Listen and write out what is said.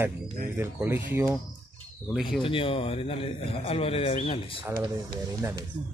Desde el colegio Antonio Arenales, Álvarez de Arenales. Álvarez de Arenales.